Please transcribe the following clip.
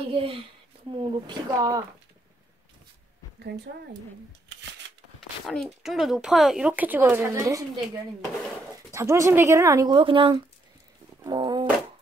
이게 너무 높이가 괜찮아, 이거. 아니, 좀 더 높아요. 이렇게 찍어야 되는데. 자존심 대결입니다. 자존심 대결은 아니고요. 그냥 뭐.